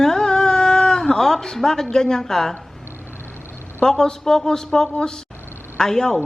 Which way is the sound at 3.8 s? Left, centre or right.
Centre.